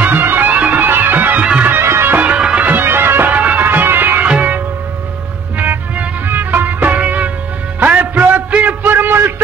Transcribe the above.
है پروتی پر۔